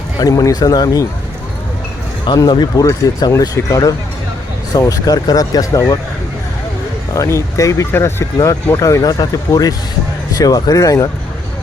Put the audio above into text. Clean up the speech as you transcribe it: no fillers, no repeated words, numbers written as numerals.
आणि म्हणीसन आम्ही आमना बी पोरसले चांगलं शिकाडं, संस्कार करा त्याच नावावर. आणि त्याही बिचारा शिकणार मोठा होईना, ते पोरे सेवा करी राहणार.